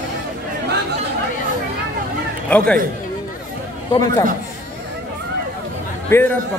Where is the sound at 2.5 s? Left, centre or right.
Centre.